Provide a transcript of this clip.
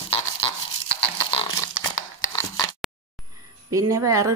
പിന്നെ വേറെ.